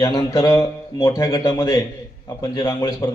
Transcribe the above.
यानंतर मोठ्या गटामध्ये आपण जे रांगोळी स्पर्धा.